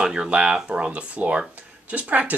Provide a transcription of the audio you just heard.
On your lap or on the floor. Just practice.